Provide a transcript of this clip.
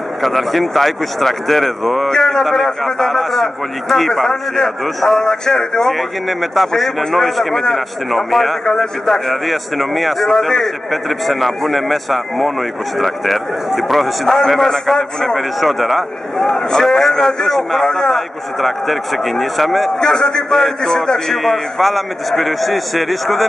Καταρχήν τα 20 τρακτέρ εδώ ήταν καθαρά συμβολική η παρουσία τους και έγινε μετά από συνεννόηση και με την αστυνομία. Δηλαδή η αστυνομία στο τέλος επέτρεψε να μπουν μέσα μόνο 20 τρακτέρ. Η πρόθεση ήταν βέβαια να κατεβούν περισσότερα. Αλλά εν πάση περιπτώσει με αυτά τα 20 τρακτέρ ξεκινήσαμε. Το ότι βάλαμε τις περιουσίες σε ρίσκο δεν